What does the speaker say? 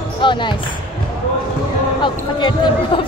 Oh, nice. Oh, verkeerd team.